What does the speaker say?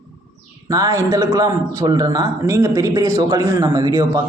நான் இந்த அளவுக்குலாம் சொல்கிறேன்னா, நீங்கள் பெரிய பெரிய சோக்காளின்னு நம்ம வீடியோ பார்க்க.